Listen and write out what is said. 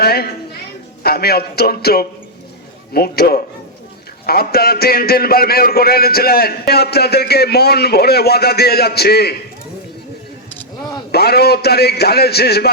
আমি অত্যন্ত মুগ্ধ। আপনারা তিনবার মেয়র করে এনেছিলেন। আপনাদেরকে মন ভরে ওয়াদা দিয়ে যাচ্ছি, 12 তারিখ ধানের শীষ।